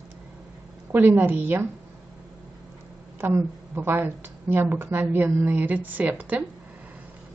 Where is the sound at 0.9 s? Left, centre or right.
Right.